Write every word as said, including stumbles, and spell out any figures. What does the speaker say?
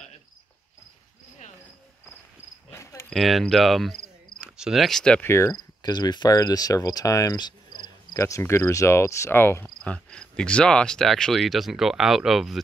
And um, so the next step here, because we fired this several times, got some good results. Oh, uh, the exhaust actually doesn't go out of the